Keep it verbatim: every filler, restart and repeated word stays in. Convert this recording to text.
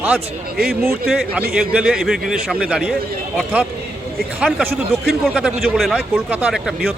আজ এই মুহূর্তে আমি একডালিয়া এভারগ্রিনের সামনে দাঁড়িয়ে, অর্থাৎ এখানকার শুধু দক্ষিণ কলকাতার পুজো বলে নয়, কলকাতার একটা বৃহৎ।